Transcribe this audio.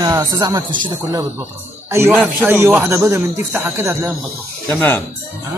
يا أستاذ أحمد في الشتاء كلها بتبطرخ. اي واحدة، اي واحدة بيضة من دي افتحها كده هتلاقيها مبطرخه. تمام.